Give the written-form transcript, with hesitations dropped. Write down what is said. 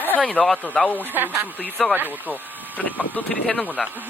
서현이 너가 또 나오고 싶은 욕심 또 있어가지고 또 그렇게 막 또 들이대는구나.